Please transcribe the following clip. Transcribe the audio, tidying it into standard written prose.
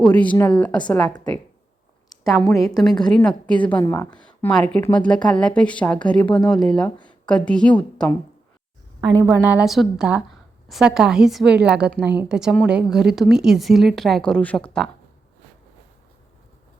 Original असं लागते. त्यामुळे तुम्ही घरी नक्कीच बनवा. मार्केटमधलं खाल्ल्यापेक्षा घरी बनवलेलं कधीही उत्तम. आणि बनायलासुद्धा असा काहीच वेळ लागत नाही, त्याच्यामुळे घरी तुम्ही इझिली ट्राय करू शकता.